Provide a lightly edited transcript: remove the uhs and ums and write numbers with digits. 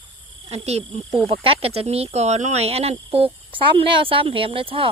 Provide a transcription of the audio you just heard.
อันตี้ปลูกบ่ากัดก็จะมีกอน้อย อันนั้นปลูกซ้ำแล้วซ้ำแหมเลยเจ้า